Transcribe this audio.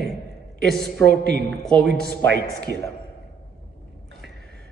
S protein COVID spikes කියලා.